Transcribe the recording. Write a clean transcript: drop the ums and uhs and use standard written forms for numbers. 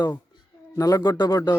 నలగొట్టబడ్డావు.